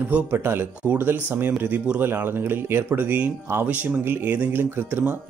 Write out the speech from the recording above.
അനുഭവപ്പെട്ടാൽ കൂടുതൽ സമയം രതിപൂർവ്വ ലാളനകളിൽ ഏർപ്പെടുകയും ആവശ്യമെങ്കിൽ ഏതെങ്കിലും കൃത്രിമ